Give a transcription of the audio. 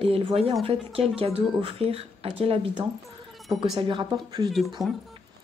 Et elle voyait en fait quel cadeau offrir à quel habitant pour que ça lui rapporte plus de points.